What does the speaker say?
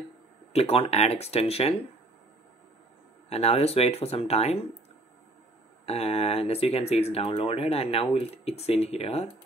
Click on add extension, and now just wait for some time, and as you can see, it's downloaded and now it's in here.